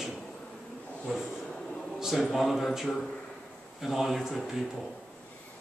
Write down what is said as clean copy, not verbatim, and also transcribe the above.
With St. Bonaventure and all you good people.